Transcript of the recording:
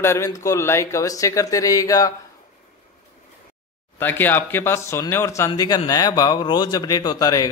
अरविंद को लाइक अवश्य करते रहिएगा ताकि आपके पास सोने और चांदी का नया भाव रोज अपडेट होता रहेगा।